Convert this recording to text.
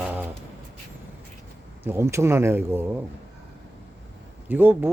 이거 엄청나네요, 이거. 이거 뭐.